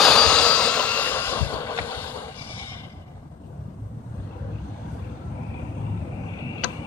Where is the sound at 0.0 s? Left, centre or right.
Centre.